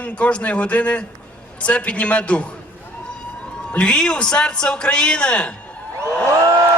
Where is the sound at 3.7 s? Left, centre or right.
Centre.